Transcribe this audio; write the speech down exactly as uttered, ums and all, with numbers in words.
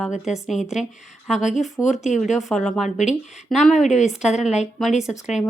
ಆಗುತ್ತೆ ಸ್ನೇಹಿತರೆ. ಹಾಗಾಗಿ ಪೂರ್ತಿ ವಿಡಿಯೋ ಫಾಲೋ ಮಾಡಿಬಿಡಿ. ನಮ್ಮ ವಿಡಿಯೋ ಇಷ್ಟ ಆದರೆ ಲೈಕ್ ಮಾಡಿ, ಸಬ್ಸ್ಕ್ರೈಬ್.